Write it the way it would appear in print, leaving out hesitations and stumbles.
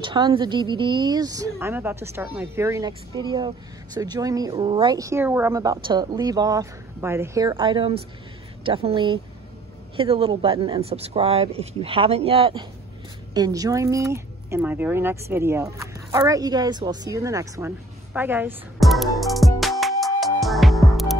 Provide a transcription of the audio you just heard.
Tons of DVDs. I'm about to start my very next video, so join me right here where I'm about to leave off by the hair items. Definitely hit the little button and subscribe if you haven't yet, and join me in my very next video. All right, you guys, we'll see you in the next one. Bye, guys.